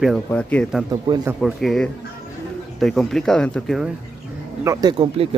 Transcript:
Pierdo por aquí de tantas vueltas porque estoy complicado, entonces quiero ver. No te compliques.